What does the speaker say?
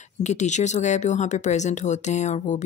इनके टीचर्स वगैरह भी वहाँ पे प्रेजेंट होते हैं और वो भी।